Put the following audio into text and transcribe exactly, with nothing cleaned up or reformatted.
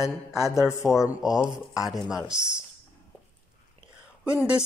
Other form of animals. When this